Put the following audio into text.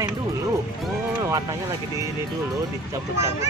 Dulu. Oh, warnanya lagi di ini dulu, dicabut-cabut.